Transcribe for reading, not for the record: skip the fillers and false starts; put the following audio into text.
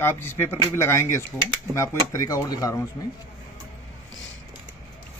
आप जिस पेपर पे भी लगाएंगे इसको, मैं आपको एक तरीका और दिखा रहा हूँ इसमें।